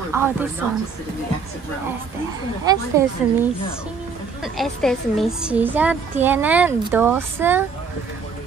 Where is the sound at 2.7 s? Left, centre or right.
Centre.